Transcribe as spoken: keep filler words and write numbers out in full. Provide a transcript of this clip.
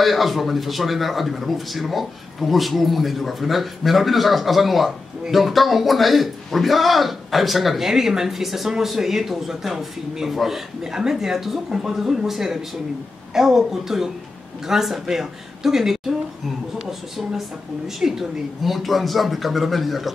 Ye azwa manifestation na ye, abima na bo officiellement pour sikoyo omona ye hydrographie na ye. Mais na bino aza noir, donc ntango omona ye, olobi: "Ah, ayebisanga déjà." Nayebi ke manifestation moso eye, tozwa temps ofilme. Voilà. Mais Ahmed ya tozo comprendre, tozolinga osalela biso nini ere okoto oyo grand sapeur tokende ozokoassocier ngo na sapologie to ndeni? Moto ya Nzambe, cameraman yaka.